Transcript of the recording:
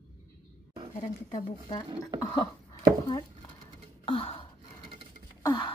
Sekarang kita buka. Oh, hot. Oh. Oh.